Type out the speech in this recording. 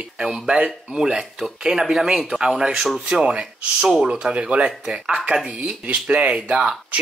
È un bel muletto che in abbinamento ha una risoluzione solo tra virgolette HD, display da